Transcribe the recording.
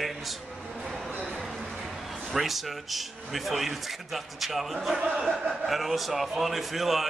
Things. Research before you conduct a challenge. And also, I finally feel like